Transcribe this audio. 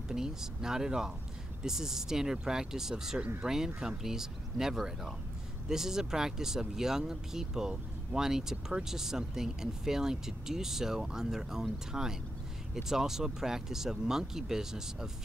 Companies? Not at all. This is a standard practice of certain brand companies? Never at all. This is a practice of young people wanting to purchase something and failing to do so on their own time. It's also a practice of monkey business of